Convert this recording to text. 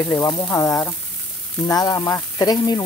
Le vamos a dar nada más 3 minutos.